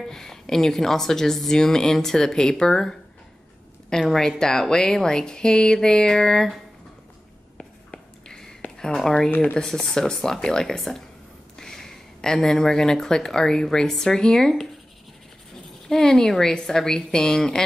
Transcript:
And you can also just zoom into the paper and write that way, like, hey there, how are you? This is so sloppy, like I said. And then we're gonna click our eraser here and erase everything.